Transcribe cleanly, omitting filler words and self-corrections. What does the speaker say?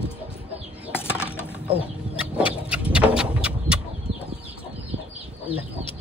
ओ।